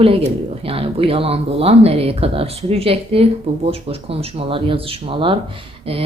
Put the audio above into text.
Geliyor. Yani bu yalan dolan nereye kadar sürecekti? Bu boş boş konuşmalar, yazışmalar.